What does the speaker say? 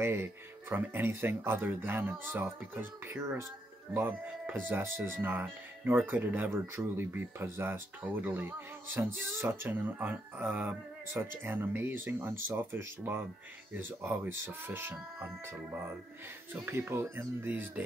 From anything other than itself, because purest love possesses not, nor could it ever truly be possessed totally, since such an amazing unselfish love is always sufficient unto love. So people, in these days,